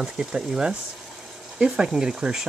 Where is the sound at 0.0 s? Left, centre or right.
Centre.